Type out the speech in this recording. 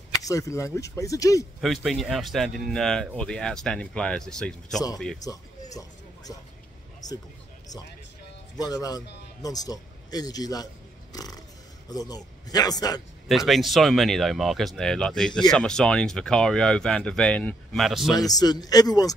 Sorry for the language, but he's a G. Who's been your outstanding or the outstanding players this season for Tottenham for you? Sarr. Simple. Sarr. Run around non-stop. Energy like, I don't know. You understand? There's been so many though, Mark, hasn't there? Like the summer signings, Vicario, Van der Ven, Maddison. Everyone's